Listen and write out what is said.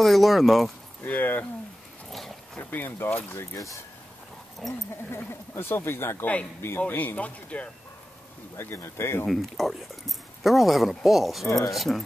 They learn, though. Yeah. They're being dogs, I guess. Well, Sophie's not going being mean. Don't you dare. She's wagging her tail. Oh, yeah. They're all having a ball. So yeah. It's, you know.